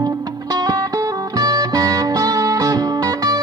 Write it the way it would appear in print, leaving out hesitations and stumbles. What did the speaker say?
(no speech)